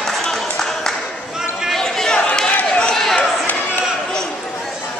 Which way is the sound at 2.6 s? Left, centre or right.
Centre.